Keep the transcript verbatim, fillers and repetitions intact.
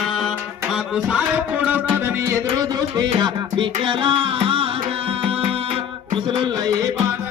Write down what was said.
మాకు సారెప్పుడొస్తదని ఎదురు చూస్తేరా బిడ్డలారా. ముసలుల్ల ఏ బాధ.